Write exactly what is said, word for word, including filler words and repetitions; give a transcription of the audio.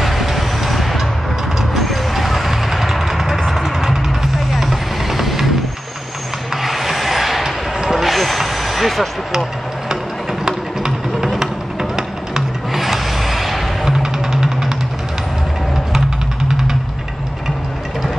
Здесь, здесь аж тепло.